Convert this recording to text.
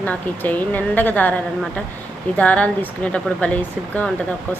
నాకు ఈ చెయ్యి నిండగా దారాలన్నమాట. ఈ దారాలు తీసుకునేటప్పుడు భలే ఇసుగ్గా ఉంటుంది. ఒక్కో.